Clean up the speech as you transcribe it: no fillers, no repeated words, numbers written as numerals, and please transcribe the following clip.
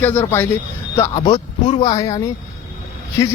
जर पाहिली तर अभूतपूर्व आहे आणि ही जी